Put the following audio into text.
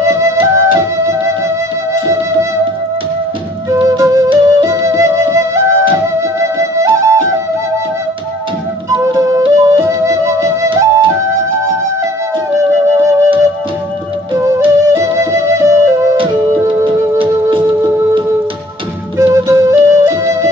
(no speech)